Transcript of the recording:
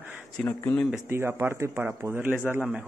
sino que uno investiga aparte para poderles dar la mejor.